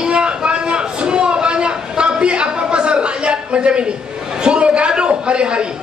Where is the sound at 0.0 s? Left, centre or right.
Right.